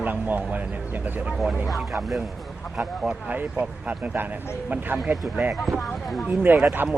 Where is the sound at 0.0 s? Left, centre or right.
Right.